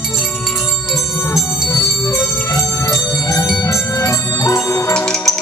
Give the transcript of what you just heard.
(no speech)